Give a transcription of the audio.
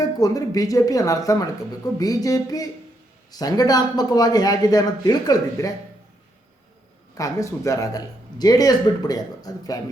ಅಂದರೆ ಬಿಜೆಪಿಯನ್ನು ಅರ್ಥ ಮಾಡ್ಕೋಬೇಕು. ಬಿಜೆಪಿ ಸಂಘಟನಾತ್ಮಕವಾಗಿ ಹೇಗಿದೆ ಅನ್ನೋದು ತಿಳ್ಕೊಳ್ದಿದ್ರೆ ಕಾಂಗ್ರೆಸ್ ಉದ್ಧಾರ ಆಗಲ್ಲ. ಜೆಡಿಎಸ್ ಬಿಟ್ಬಿಡಿ, ಅದು ಫ್ಯಾಮಿಲಿ.